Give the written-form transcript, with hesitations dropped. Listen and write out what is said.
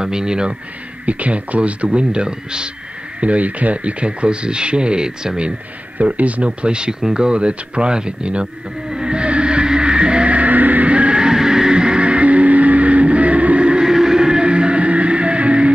I mean, you know, you can't close the windows. You know, you can't close the shades. I mean, there is no place you can go that's private, you know.